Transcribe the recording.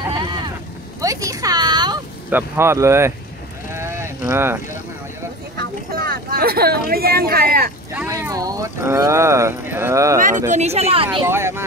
เฮ้ยสีขาว จับทอดเลย สีขาวมันฉลาดว่ะ ไม่แย่งใครอ่ะ เออ แม่ดูตัวนี้ฉลาดดิ